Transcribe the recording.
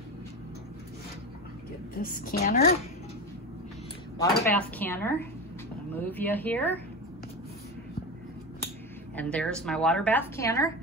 Get this canner, water bath canner. I'm gonna move you here. And there's my water bath canner.